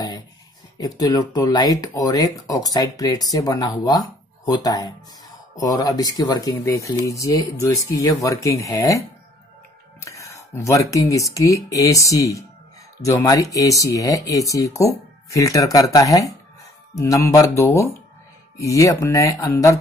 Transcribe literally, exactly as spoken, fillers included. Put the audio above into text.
है। एक तो इलेक्ट्रोलाइट और एक ऑक्साइड प्लेट से बना हुआ होता है। और अब इसकी वर्किंग देख लीजिए, जो इसकी ये वर्किंग है, वर्किंग इसकी एसी, जो हमारी एसी है, एसी को फिल्टर करता है। नंबर दो, ये अपने अंदर।